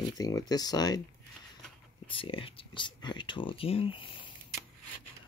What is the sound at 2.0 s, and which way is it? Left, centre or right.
Speech, left.